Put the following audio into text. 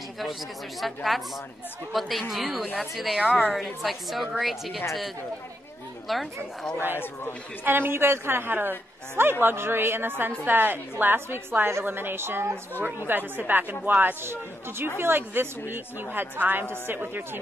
And coaches, because that's what they do and that's who they are, and it's like so great to get to learn from them. Right. And I mean, you guys kind of had a slight luxury in the sense that last week's live eliminations, you got to sit back and watch. Did you feel like this week you had time to sit with your team?